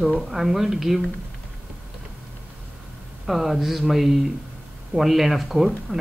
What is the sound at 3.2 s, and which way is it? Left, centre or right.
Speech, centre.